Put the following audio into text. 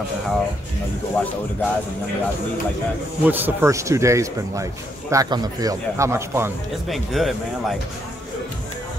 How you can watch the older guys and younger guys lead like that. What's the first 2 days been like back on the field? Yeah. How much fun? It's been good, man. Like,